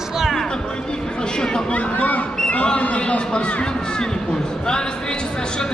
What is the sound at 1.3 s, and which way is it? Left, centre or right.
Speech, centre.